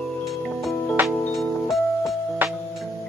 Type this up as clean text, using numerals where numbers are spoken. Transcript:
(no speech)